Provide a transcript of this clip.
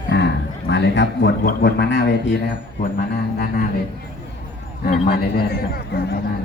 มาเลยครับวนมาหน้าเวทีนะครับวนมาหน้าด้านหน้าเลย มาเรื่อยๆนะครับมาด้านหน้า